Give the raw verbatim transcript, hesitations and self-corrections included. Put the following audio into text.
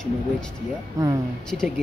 Kino bwe kitya Mm. kitegeeza.